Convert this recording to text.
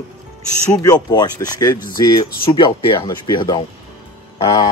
Subopostas, quer dizer, subalternas, perdão.